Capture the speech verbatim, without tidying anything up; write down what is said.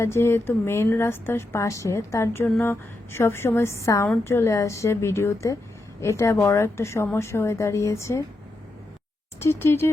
যেহেতু মেন রাস্তার পাশে, তার জন্য সব সময় সাউন্ড চলে আসে ভিডিওতে, এটা বড় একটা সমস্যা হয়ে দাঁড়িয়েছে। মসজিদটির।